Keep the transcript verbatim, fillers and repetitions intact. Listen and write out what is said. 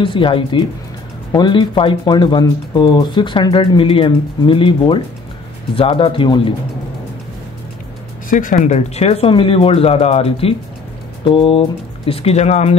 सी high थी, only five point one, तो six hundred milli milli volt ज़्यादा थी, only six hundred छः सौ मिली वोल्ट ज़्यादा आ रही थी। तो इसकी जगह हमने।